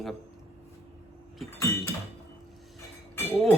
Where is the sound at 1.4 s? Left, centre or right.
Centre.